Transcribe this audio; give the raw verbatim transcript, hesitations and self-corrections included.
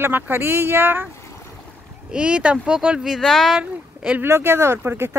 La mascarilla y tampoco olvidar el bloqueador, porque está